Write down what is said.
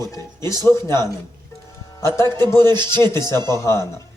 Бути і слухняним. А так ти будеш вчитися погано.